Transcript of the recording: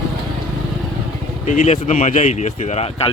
ते गेली असते तर मजा येली असती जरा. काल.